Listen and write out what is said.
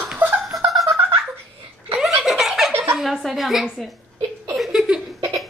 Turn it upside down, let me see it.